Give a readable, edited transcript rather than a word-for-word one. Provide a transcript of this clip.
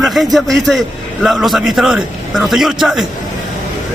Una agencia me dice los administradores, pero señor Chávez,